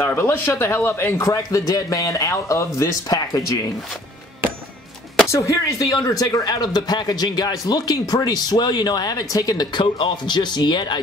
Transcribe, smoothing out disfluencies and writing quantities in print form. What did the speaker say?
But let's shut the hell up and crack the dead man out of this packaging. So here is The Undertaker out of the packaging, guys. Looking pretty swell. You know, I haven't taken the coat off just yet. I